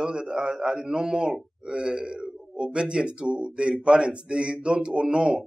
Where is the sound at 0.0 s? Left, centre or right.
Centre.